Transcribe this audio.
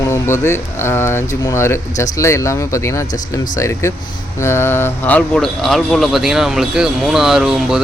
39 536 ஜஸ்ட்டில் எல்லாமே பார்த்தீங்கன்னா ஜஸ்ட்டில் மிஸ் ஆகிருக்கு. ஆல் போர்டில் பார்த்தீங்கன்னா நம்மளுக்கு 369.